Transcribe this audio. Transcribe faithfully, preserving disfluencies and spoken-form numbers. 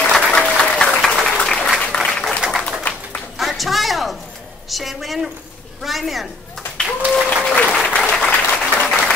Our child, Shaylin Ryman.